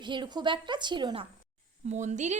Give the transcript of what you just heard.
ভিড় খুব একটা ছিল না। মন্দিরের।